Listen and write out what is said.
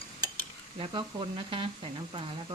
แล้วก็คนนะคะ ใส่น้ำปลาแล้วก็